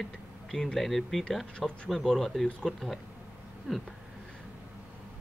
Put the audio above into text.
Print লাইনের পিটা সবসময় বড় হাতের ইউজ করতে হয়।